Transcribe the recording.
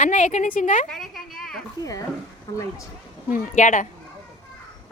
అన్న ఎక్కడి నుంచి ఇంకా? ఏడా?